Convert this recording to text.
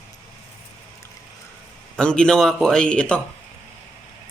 Ang ginawa ko ay ito.